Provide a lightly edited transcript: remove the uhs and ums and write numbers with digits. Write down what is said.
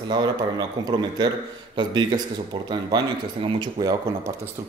La obra para no comprometer las vigas que soportan el baño, entonces tengan mucho cuidado con la parte estructural.